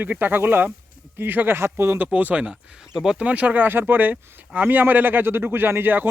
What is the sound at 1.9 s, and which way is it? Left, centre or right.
Speech, right.